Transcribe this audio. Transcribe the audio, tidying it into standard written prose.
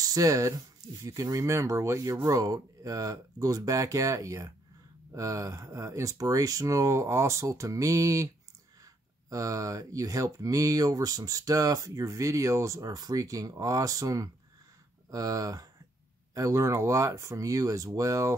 Said, if you can remember what you wrote, goes back at you. Inspirational also to me. You helped me over some stuff. Your videos are freaking awesome. I learn a lot from you as well.